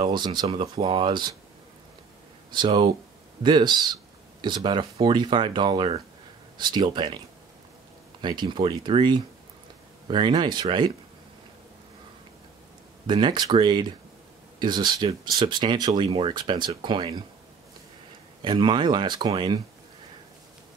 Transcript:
And some of the flaws. So this is about a $45 steel penny. 1943. Very nice, right? The next grade is a substantially more expensive coin. And my last coin